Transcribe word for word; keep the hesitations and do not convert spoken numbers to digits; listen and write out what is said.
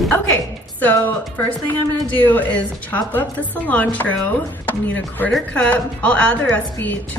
Okay, so first thing I'm gonna do is chop up the cilantro. I need a quarter cup. I'll add the recipe to